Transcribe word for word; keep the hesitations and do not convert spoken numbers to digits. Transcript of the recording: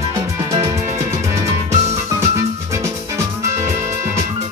(no speech)